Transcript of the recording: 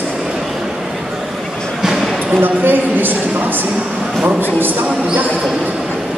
En dan krijg je die situatie waarop zo'n staande jachthond.